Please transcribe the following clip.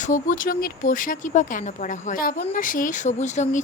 সবুজ রঙের পোশাকই বা কেন পরা হয়? শ্রাবণ মাসে সবুজ রঙের